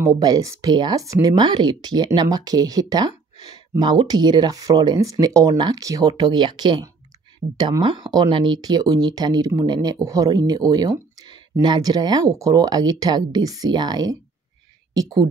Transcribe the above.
Mobile Spares nĩmarĩtie na makehĩta magũtigĩrĩra Florence nĩ ona kĩhoto gĩake. Dama onanĩtie ũnyitanĩri mũnene ũhoro-inĩ ũyũ na njĩra ya gũkorwo agĩ tag DCI, ikundi.